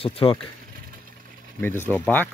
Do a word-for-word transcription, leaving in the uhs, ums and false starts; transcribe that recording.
Also took, made this little box.